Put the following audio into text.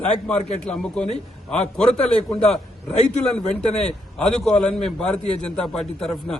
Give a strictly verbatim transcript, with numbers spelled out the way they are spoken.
Black మార్కెట్లో అమ్ముకొని ఆ కొరత లేకుండా రైతులను వెంటనే ఆదుకోవాలని మేము భారతీయ జనతా పార్టీ తరఫున.